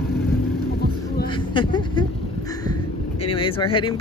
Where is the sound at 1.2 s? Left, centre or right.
Centre.